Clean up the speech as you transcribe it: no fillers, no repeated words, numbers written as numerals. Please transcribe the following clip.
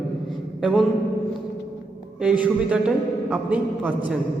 এবং এই সুবিধাটাই আপনি পাচ্ছেন।